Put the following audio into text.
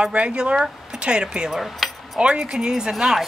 A regular potato peeler, or you can use a knife.